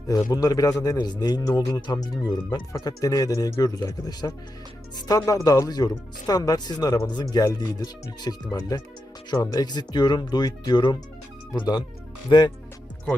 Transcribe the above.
Bunları birazdan deneriz. Neyin ne olduğunu tam bilmiyorum ben. Fakat deneye deneye görürüz arkadaşlar. Standarda alıyorum. Standart sizin arabanızın geldiğidir yüksek ihtimalle. Şu anda exit diyorum, do it diyorum buradan ve